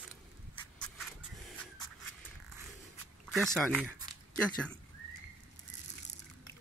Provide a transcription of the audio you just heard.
Gel saniye. Gel canım.